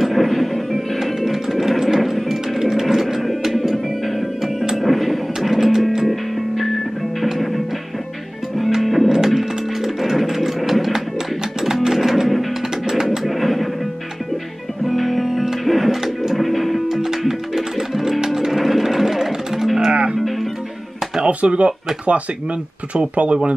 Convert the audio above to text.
Now obviously we've got the classic Moon Patrol, probably one of